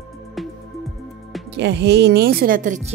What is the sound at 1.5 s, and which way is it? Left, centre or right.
Speech, right.